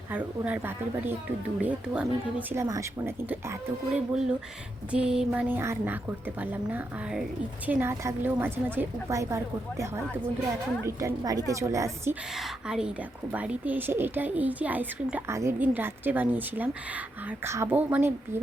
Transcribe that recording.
আর ওনার বাপের বাড়ি একটু দূরে, তো আমি ভেবেছিলাম আসবো না, কিন্তু এত করে বললো যে মানে আর না করতে পারলাম না। আর ইচ্ছে না থাকলেও মাঝে মাঝে উপায় বার করতে হয়। তো বন্ধুরা, এখন রিটার্ন বাড়িতে চলে আসছি। আর এই দেখো, বাড়িতে এসে এটা এই যে আইসক্রিমটা আগের দিন রাত্রে বানিয়েছিলাম, আর খাবো মানে বিয়ে।